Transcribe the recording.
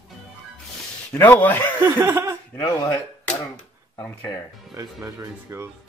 You know what? You know what? I don't care. Nice measuring skills.